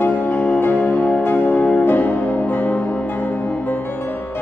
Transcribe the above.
(no speech)